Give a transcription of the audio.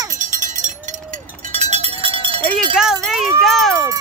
There you go, there you go.